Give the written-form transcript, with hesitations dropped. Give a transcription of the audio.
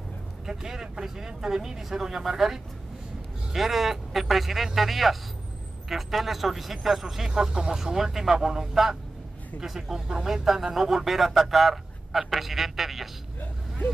¿Qué quiere el presidente de mí?, dice doña Margarita. Quiere el presidente Díaz que usted le solicite a sus hijos como su última voluntad que se comprometan a no volver a atacar al presidente Díaz.